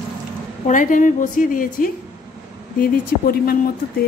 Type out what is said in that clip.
কড়াইটা আমি বসিয়ে দিয়েছি, দিয়ে দিচ্ছি পরিমাণ মতো তেল।